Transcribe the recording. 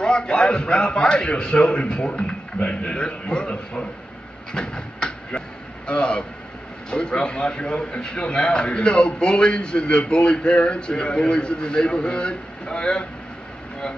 Why was Ralph Macchio so important back then? I mean, what the fuck? Ralph Macchio, and still now. You know, bullies and the bully parents and the bullies in the neighborhood. Oh yeah. Yeah.